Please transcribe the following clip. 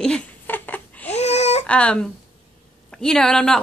You know, and I'm not